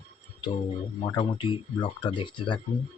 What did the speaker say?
তো মোটামুটি ব্লগটা দেখতে থাকুন।